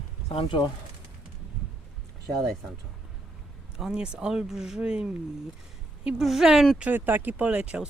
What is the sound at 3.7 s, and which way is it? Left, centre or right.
Speech, centre.